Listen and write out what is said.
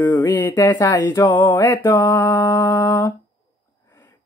いて西条へと。